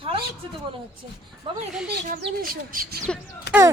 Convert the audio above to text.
খারাপ হচ্ছে তো মনে হচ্ছে। বাবা, এখান থেকে সাবধানে এসো।